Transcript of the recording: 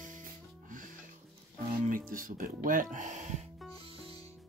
I'll make this a little bit wet.